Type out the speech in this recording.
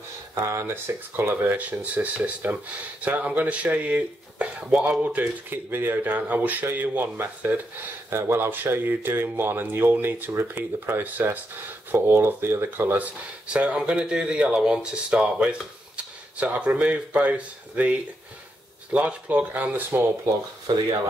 and a 6 colour version system. So I'm going to show you what I will do to keep the video down. I will show you one method. Well, I'll show you doing one, and you'll need to repeat the process for all of the other colours. So I'm going to do the yellow one to start with. So I've removed both the large plug and the small plug for the yellow.